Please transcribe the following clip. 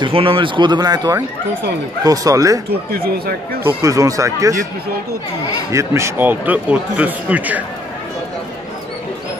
Telefon nomeringiz kodi bilan aytib yuboring. 90lik. 90lik. 918. 918. 76 33. 76 33.